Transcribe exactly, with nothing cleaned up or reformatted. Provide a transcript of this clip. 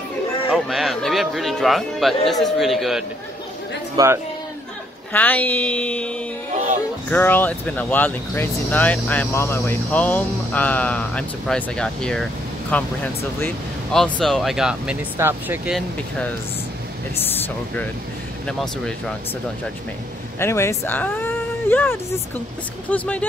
Oh man, maybe I'm really drunk, but this is really good. But hi! Girl, it's been a wild and crazy night. I am on my way home. Uh, I'm surprised I got here comprehensively. Also, I got Ministop chicken because it is so good. And I'm also really drunk, so don't judge me. Anyways, uh, yeah, this is this concludes my day.